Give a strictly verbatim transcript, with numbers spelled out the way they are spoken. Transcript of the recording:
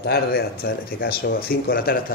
Tarde, hasta en este caso a cinco de la tarde hasta.